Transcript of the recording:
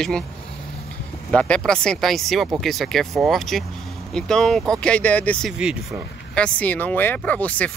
Dá até para sentar em cima, porque isso aqui é forte. Então, qual que é a ideia desse vídeo, Franco? É assim, não é para você